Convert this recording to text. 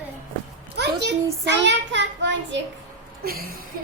Tut Nisan. Ayağa kalk Boncuk.